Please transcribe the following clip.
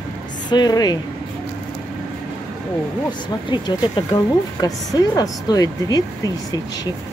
Сыры. Ого, смотрите, вот эта головка сыра стоит 2000.